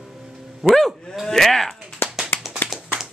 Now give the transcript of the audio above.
Woo! Yeah!